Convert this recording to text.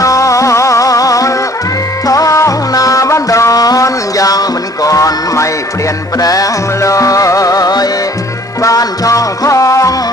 อน ท้องนาบ้านดอนยังเหมือนก่อนไม่เปลี่ยนแปลงเลย บ้านช่องของ